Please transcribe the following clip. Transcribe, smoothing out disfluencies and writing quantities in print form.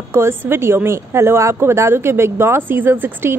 आपको इस वीडियो में। हेलो, आपको बता दूं कि big boss season 16।